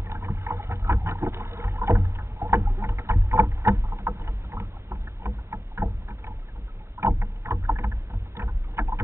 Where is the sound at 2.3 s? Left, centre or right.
Right.